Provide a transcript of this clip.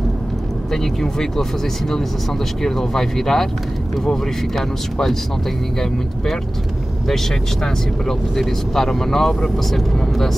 Tenho aqui um veículo a fazer sinalização da esquerda, ele vai virar. Eu vou verificar no espelho se não tenho ninguém muito perto. Deixei distância para ele poder executar a manobra, passei por uma mudança.